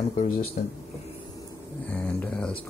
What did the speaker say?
Chemical resistant, and let's